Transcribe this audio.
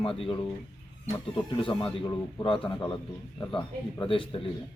ಸಮಾಧಿಗಳು ಮತ್ತು ತೊಟ್ಟಿಲು ಸಮಾಧಿಗಳು ಪುರಾತನ ಕಾಲದ್ದು ಎಲ್ಲ ಈ ಪ್ರದೇಶದಲ್ಲಿದೆ.